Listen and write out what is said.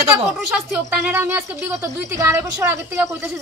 কঠোর শাস্তি হোক। তাই আমি আজকে বিগত 2 থেকে 2.5 বছর আগের থেকে কইতেছি।